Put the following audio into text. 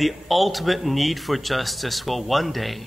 The ultimate need for justice will one day